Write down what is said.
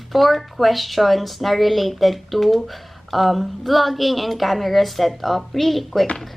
Four questions na related to vlogging and camera setup really quick.